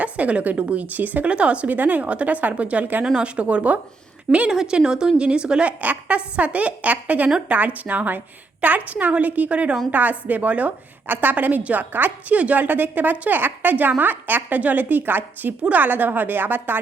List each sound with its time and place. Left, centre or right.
0.0 s a woman's voice: right